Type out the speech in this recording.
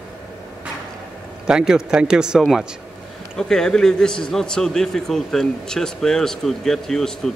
Thank you so much. Okay, I believe this is not so difficult and chess players could get used to.